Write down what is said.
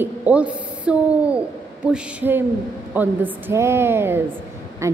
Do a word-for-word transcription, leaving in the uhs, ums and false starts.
Also push him on the stairs. And